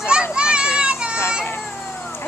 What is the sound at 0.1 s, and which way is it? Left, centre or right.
Children playing, centre.